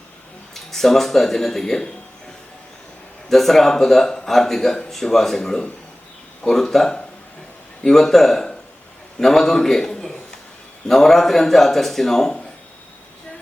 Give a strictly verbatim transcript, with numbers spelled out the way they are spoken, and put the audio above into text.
ಸಮಸ್ತ ಜನತೆಗೆ ದಸರಾ ಹಬ್ಬದ ಹಾರ್ದಿಕ ಶುಭಾಶಯಗಳು ಕೋರುತ್ತಾ, ಇವತ್ತ ನವದುರ್ಗೆ ನವರಾತ್ರಿ ಅಂತ ಆಚರಿಸ್ತೀವಿ ನಾವು.